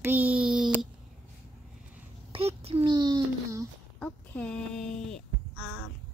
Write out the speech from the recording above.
Be pick me. Okay.